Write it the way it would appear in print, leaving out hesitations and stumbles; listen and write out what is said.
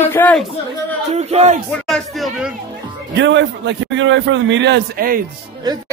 Kegs! Two kegs! What did I steal, dude? Get away from, like, can we get away from the media? It's AIDS. It's